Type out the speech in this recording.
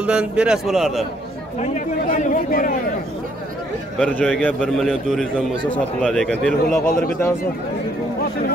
Berasiz bularni. Bir joyga 1 million 400 dan bo'lsa sotiladi ekan. Telefonlar qoldirib ketamizmi?